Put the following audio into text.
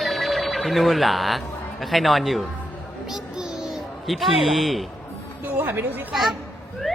พี่นูนเหรอ แล้วใครนอนอยู่ พี่พี พี่พี ดูหันไปดูสิใคร